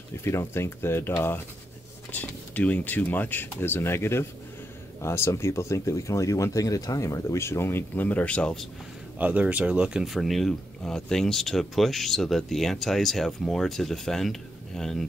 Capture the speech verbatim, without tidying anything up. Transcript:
If you don't think that uh, t- doing too much is a negative. Uh, some people think that we can only do one thing at a time, or that we should only limit ourselves. Others are looking for new uh, things to push so that the antis have more to defend and